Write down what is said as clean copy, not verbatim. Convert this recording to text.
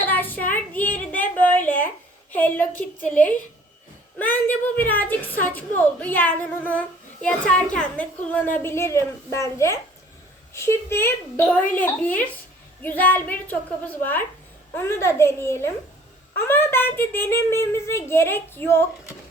Arkadaşlar, diğeri de böyle Hello Kitty'li. Bence bu birazcık saçma oldu. Yani bunu yatarken de kullanabilirim bence. Şimdi böyle bir güzel bir tokamız var. Onu da deneyelim. Ama bence denememize gerek yok.